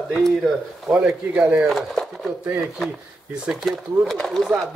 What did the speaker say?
Olha aqui, galera, o que que eu tenho aqui? Isso aqui é tudo usadeira.